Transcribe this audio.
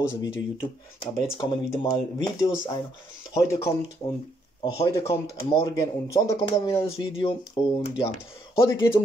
Video YouTube. Aber jetzt kommen wieder mal Videos ein. Heute kommt, morgen und Sonntag kommt dann wieder das Video. Und ja, heute geht es um